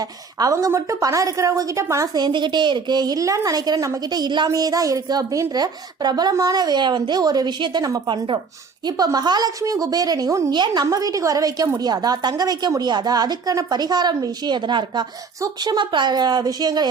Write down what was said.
அவங்க மட்டும் பணம் இருக்கிறவங்க கிட்ட பணம் சேர்ந்துக்கிட்டே இருக்கு, இல்லைன்னு நினைக்கிறேன் நம்ம கிட்ட இல்லாமையே தான் இருக்கு அப்படின்ற பிரபலமான வந்து ஒரு விஷயத்தை நம்ம பண்றோம். இப்போ மகாலட்சுமியும் குபேரனையும் ஏன் நம்ம வீட்டுக்கு வர வைக்க முடியாதா, தங்க வைக்க முடியாதா? அதுக்கான பரிகாரம் விஷயம் எதனா இருக்கா? சூக்ஷ்ம விஷயங்கள்.